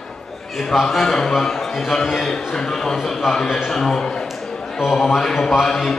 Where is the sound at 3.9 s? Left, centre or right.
Centre.